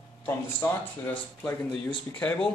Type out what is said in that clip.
From the start, let us plug in the USB cable.